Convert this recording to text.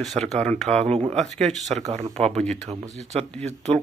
سرکارن ٹھاکھ لوگمُت، اَتھ کیٛازِ چھِ سرکارن پابنٛدی تھٲومٕژ؟ یہِ تُل۔